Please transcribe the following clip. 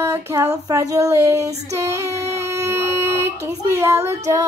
Califragilisticexpialidocious.